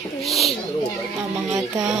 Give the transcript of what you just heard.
Ang mga tao.